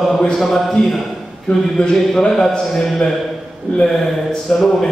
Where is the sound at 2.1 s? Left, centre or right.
Centre.